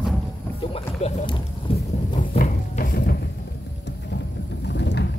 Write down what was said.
Trúng mặt.